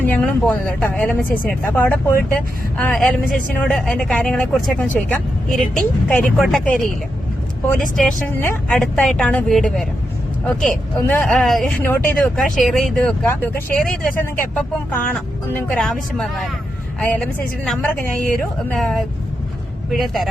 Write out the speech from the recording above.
ഞങ്ങളും പോകുന്നത് കേട്ടോ ഏലമ്മ ചേച്ചിന്റെ അടുത്ത്. അപ്പൊ അവിടെ പോയിട്ട് ഏലമ്മ ചേച്ചിനോട് അതിന്റെ കാര്യങ്ങളെ കുറിച്ചൊക്കെ ഒന്ന് ചോദിക്കാം. ഇരിട്ടി കരിക്കോട്ടക്കരിയില് പോലീസ് സ്റ്റേഷന് അടുത്തായിട്ടാണ് വീട് വരും. ഓക്കെ, ഒന്ന് നോട്ട് ചെയ്ത് വെക്കുക, ഷെയർ ചെയ്ത് വെക്കുക. ഷെയർ ചെയ്ത് വെച്ചാൽ നിങ്ങൾക്ക് എപ്പം കാണാം, നിങ്ങൾക്ക് ഒരു ആവശ്യം വന്നാൽ. ഏലമ്മ ചേച്ചിയുടെ നമ്പറൊക്കെ ഞാൻ ഈ ഒരു വീഡിയോ തരാം.